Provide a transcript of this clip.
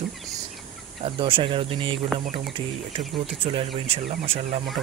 আর 10-11 দিনে এইগুলো মোটামুটি একটা গ্রোথে চলে আসবে ইনশাল্লাহ, মাশাল্লাহ। মোটামুটি।